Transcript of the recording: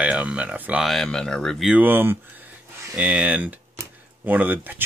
Them and I fly them and I review them. And one of the